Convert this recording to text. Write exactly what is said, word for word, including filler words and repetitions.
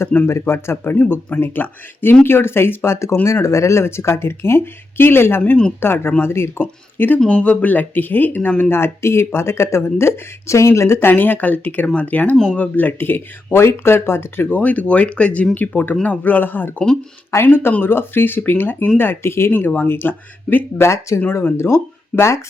நம்பருக்கு வாட்ஸ்அப் பண்ணி புக் பண்ணிக்கலாம். ஜிம்கியோட சைஸ் பார்த்துக்கோங்க. என்னோட விரலில் வச்சு காட்டியிருக்கேன். கீழே எல்லாமே முத்தாடுற மாதிரி இருக்கும். இது மூவபிள் அட்டிகை. நம்ம இந்த அட்டிகை பதக்கத்தை வந்து செயின்லேருந்து தனியாக கழட்டிக்கிற மாதிரியான மூவபிள் அட்டிகை. ஒயிட் கலர் பார்த்துட்டு இருக்கோம். இதுக்கு ஒயிட் கலர் ஜிம்கி போட்டோம்னா அவ்வளோ அழகாக இருக்கும். ஐநூற்றம்பது ரூபா ஃப்ரீ ஷிப்பிங்கில் இந்த அட்டிகையை நீங்கள் வாங்கிக்கலாம். வித் பேக் செயினோட வந்துடும். பேக்.